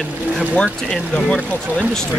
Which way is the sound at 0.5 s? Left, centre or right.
Centre.